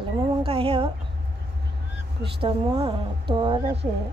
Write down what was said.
Lawv muab nqaij thiab. Kuv tsis tau muab tua tab sis.